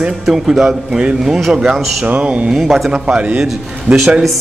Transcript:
Sempre ter um cuidado com ele, não jogar no chão, não bater na parede, deixar ele.